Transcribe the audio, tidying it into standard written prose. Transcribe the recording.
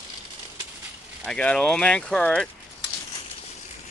I got old man cart.